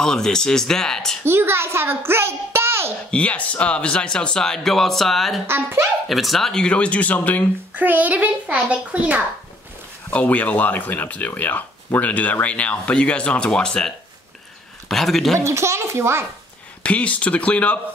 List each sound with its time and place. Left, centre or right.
0.0 s speech: centre
1.2 s a child's voice: right
3.1 s speech: centre
5.5 s a child's voice: right
6.0 s speech: centre; by 7.4 s left
7.7 s a child's voice: right
10.1 s a man's voice: left; by 15.3 s centre
15.3 s a child's voice: right
16.8 s speech: centre